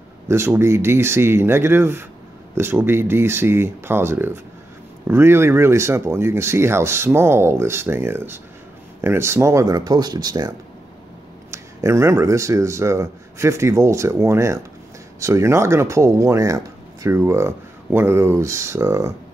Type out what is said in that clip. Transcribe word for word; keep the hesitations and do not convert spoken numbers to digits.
This will be D C negative. This will be D C positive. Really, really simple. And you can see how small this thing is. And it's smaller than a postage stamp. And remember, this is, uh, fifty volts at one amp. So you're not gonna pull one amp through, uh, one of those, uh,